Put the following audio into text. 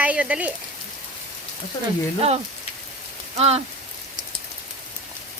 Tayo, dali. Asa na yellow? Oh. Oh.